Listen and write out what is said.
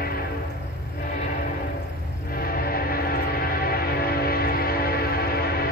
(no speech)